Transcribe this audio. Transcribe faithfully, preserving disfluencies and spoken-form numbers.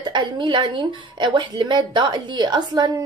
الميلانين، واحد المادة اللي أصلا.